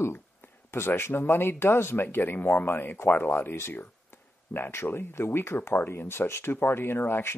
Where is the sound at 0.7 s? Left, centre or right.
Left.